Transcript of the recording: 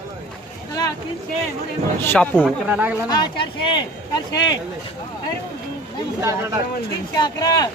चला, 300. शापू. हा, 400, 400, 311.